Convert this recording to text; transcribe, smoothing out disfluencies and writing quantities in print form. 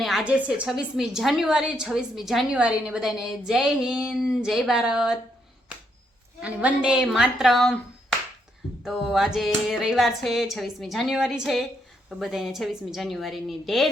આજે છે 26મી જાન્યુઆરી. 26મી જાન્યુઆરીને બધાને જય હિન્દ, જય ભારત અને વંદે માતરમ. તો આજે રવિવાર છે, 26મી જાન્યુઆરી છે, તો બધાને 26મી જાન્યુઆરીની ઢેર.